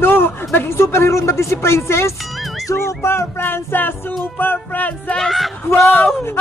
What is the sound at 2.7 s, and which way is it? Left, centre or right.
Speech, left.